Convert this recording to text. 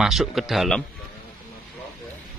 Masuk ke dalam.